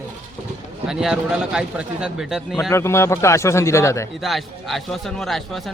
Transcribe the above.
आणि या रोडाला काही प्रतिसाद भेटत नाही आहे. म्हटलं तुम्हाला फक्त आश्वासन दिलं जात आहे. इथं आश्वासनवर आश्वासन.